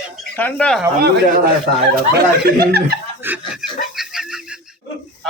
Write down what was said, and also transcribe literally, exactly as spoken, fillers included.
ঠান্ডা হাওয়া। আঙ্গুল দেখা যায়।